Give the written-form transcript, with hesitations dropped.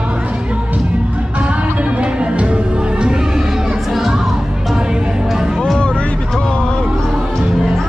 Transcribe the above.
오, 루이비통.